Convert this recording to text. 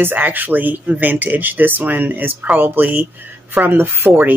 Is actually vintage. This one is probably from the 40s.